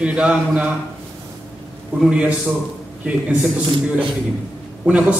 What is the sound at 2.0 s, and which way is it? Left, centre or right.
Speech, centre.